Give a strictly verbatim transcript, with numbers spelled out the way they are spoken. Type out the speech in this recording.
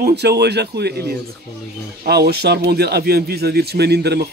تا هو جا خويا الياس. ها هو ال charbon ديال افيان فيزا ديال ثمانين درهم.